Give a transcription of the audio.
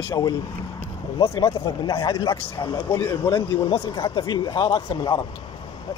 أو المصري ما تفرق من الناحية هذه، بالعكس البولندي والمصري حتى في الحرارة أكثر من العربي.